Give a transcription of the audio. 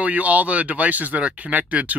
Show you all the devices that are connected to